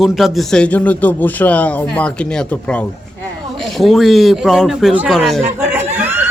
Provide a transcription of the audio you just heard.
গুণটা দিছে, এই জন্যই তো বুশরা মাকে নিয়ে এত প্রাউড, খুবই প্রাউড ফিল করে।